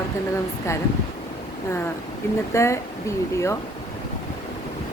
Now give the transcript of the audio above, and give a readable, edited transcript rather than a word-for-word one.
എല്ലാവർക്കും എന്റെ നമസ്കാരം. ഇന്നത്തെ വീഡിയോ.